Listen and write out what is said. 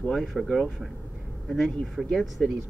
Wife or girlfriend, and then he forgets that he's